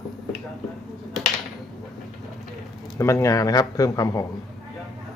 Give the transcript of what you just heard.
น้ำมันงานะครับ เพิ่มความหอม